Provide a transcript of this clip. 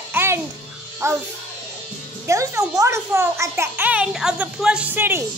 There's a waterfall at the end of the plush city.